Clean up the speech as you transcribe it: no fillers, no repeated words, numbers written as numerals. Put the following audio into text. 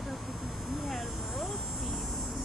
He had roast beef.